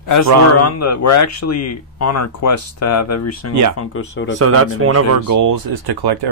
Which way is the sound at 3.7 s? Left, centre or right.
Left.